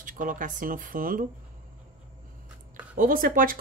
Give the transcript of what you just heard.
De colocar assim no fundo. Ou você pode